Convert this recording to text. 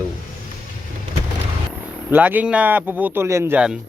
Laging napuputol yan dyan.